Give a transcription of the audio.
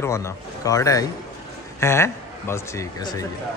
करवाना। कार्ड है ही है, बस ठीक है, सही है।